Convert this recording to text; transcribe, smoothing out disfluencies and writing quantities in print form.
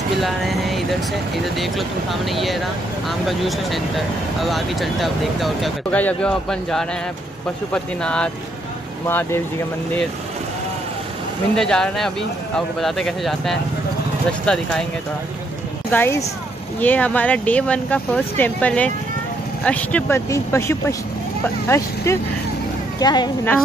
पिला रहे हैं इधर से, इधर देख लो तुम सामने ये रहा आम का जूस का सेंटर। अब आगे चलता है, अब देखता है और क्या करता है। तो गाइस अभी हम अपन जा रहे हैं पशुपतिनाथ महादेव जी के मंदिर जा रहे हैं अभी, आपको बताते हैं कैसे जाते हैं, रास्ता दिखाएंगे थोड़ा। गाइस ये हमारा डे 1 का फर्स्ट टेम्पल है, अष्टपति पशुपति अष्ट क्या है नाम?